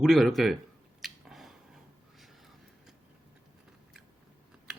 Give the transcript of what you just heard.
우리가 이렇게.